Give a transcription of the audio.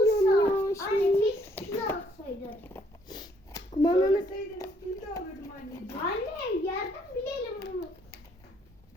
Ya Anne, pil alsaydın. Kumandanı Söyleseydiniz pil de alırdım anneciğim. Anne, yerden bilelim bunu.